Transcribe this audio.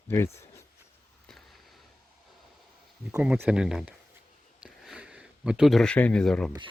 Дивіться. Нікому це не треба. Бо тут грошей не заробиш.